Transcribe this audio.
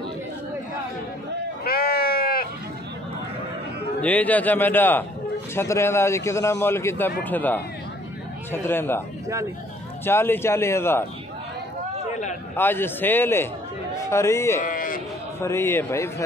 जी चाचा मेरा छतरें दा अज कितना मुल किया पुट्ठे दा? छतरें दा 40 40,000। अज सेल है, फ्री है, फ्री है भाई।